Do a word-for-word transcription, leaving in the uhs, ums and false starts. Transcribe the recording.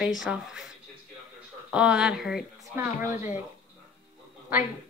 Face off. Oh, that hurt. Smile really big. Like.